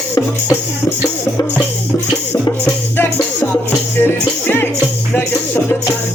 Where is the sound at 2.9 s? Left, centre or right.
Left.